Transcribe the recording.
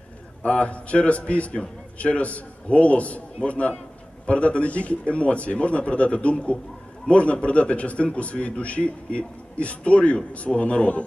А через пісню, через голос можна передати не тільки емоції, можна передати думку, можна передати частинку своєї душі і історію свого народу.